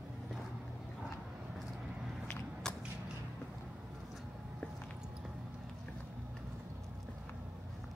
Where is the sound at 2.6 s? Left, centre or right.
Centre.